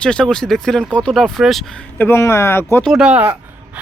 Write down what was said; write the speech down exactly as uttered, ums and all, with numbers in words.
চেষ্টা করছি। দেখছিলেন কতটা ফ্রেশ এবং আহ, কতটা।